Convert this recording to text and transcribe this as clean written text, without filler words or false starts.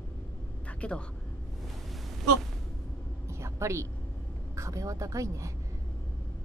だけど、やっぱり壁は高いね。